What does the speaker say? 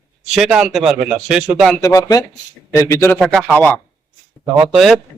সেটা আনতে পারবে না, সে শুধু আনতে পারবে এর ভিতরে থাকা হাওয়া। অতএব।